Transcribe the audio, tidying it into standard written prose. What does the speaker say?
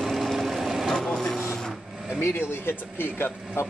Our voltage immediately hits a peak up